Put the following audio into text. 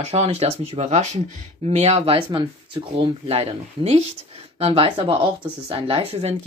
Mal schauen, ich lasse mich überraschen. Mehr weiß man zu Grom leider noch nicht. Man weiß aber auch, dass es ein Live-Event